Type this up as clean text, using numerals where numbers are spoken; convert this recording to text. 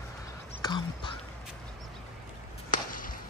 Camp.